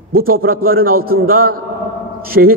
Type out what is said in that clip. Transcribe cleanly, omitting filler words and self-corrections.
Bu toprakların altında şehit.